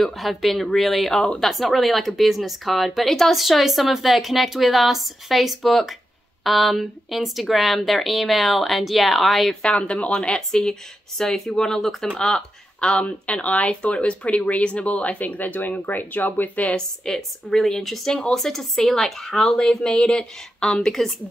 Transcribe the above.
Have been really, oh, that's not really like a business card, but it does show some of their connect with us, Facebook, Instagram, their email, and yeah, I found them on Etsy. So if you want to look them up, and I thought it was pretty reasonable. I think they're doing a great job with this. It's really interesting also to see like how they've made it, because